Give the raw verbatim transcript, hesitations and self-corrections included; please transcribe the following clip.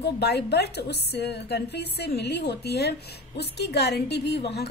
By birth उस country से मिली होती है, उसकी गारंटी भी वहां।